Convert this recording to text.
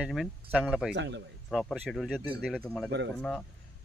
Management चांगलं पाहिजे. चांगलं पाहिजे. प्रॉपर शेड्यूल जे दिलं तुम्हाला ते पूर्ण.